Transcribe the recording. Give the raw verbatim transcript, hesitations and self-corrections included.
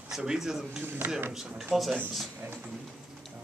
So either of them could be zero. So cos x.